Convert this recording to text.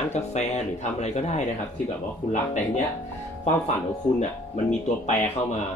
านกาแฟหรือทำอะไรก็ได้นะครับที่แบบว่าคุณรักแต่ทีเนี้ยความฝันของคุณอ่ะมันมีตัวแปรเข้ามา